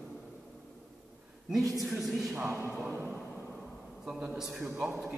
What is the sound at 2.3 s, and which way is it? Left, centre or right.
Speech, right.